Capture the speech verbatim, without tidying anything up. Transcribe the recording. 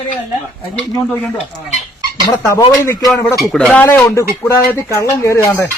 ഇങ്ങോട്ട് ഇങ്ങോട്ട് വാ. നമ്മുടെ തപോവനി നിൽക്കുവാണ്. ഇവിടെ കുക്കുടാലയം ഉണ്ട്. കുക്കുടാലയത്തിൽ കള്ളം കയറി.